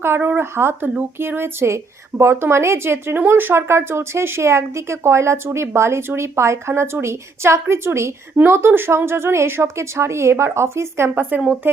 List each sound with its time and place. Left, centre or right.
0.3 s a woman's voice: right
11.1 s a woman's voice: right